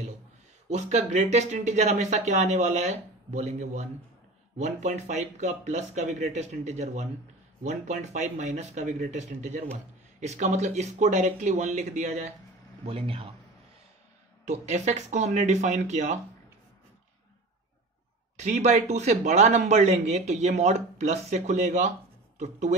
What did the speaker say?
लो, उसका greatest integer हमेशा क्या आने वाला है, बोलेंगे 1। 1.5 का प्लस का भी greatest integer 1, 1.5 minus का भी ग्रेटेस्ट इंटीजर 1। इसका मतलब इसको डायरेक्टली 1 लिख दिया जाए, बोलेंगे हाँ। तो fx को हमने डिफाइन किया, 3/2 से बड़ा नंबर लेंगे तो ये मॉड प्लस से खुलेगा, तो 2।